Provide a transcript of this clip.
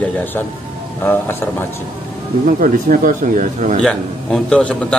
Yayasan Asrama Haji. Memang kondisinya kosong ya asrama haji? Ya, untuk sementara.